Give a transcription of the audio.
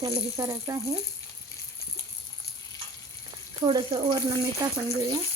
त्याला हे करायचं आहे. थोडंसं वरनं मीठ टाकून घेऊया.